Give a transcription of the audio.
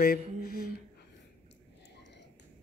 Babe.